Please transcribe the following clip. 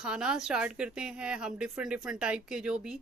खाना स्टार्ट करते हैं हम different different type के जो भी।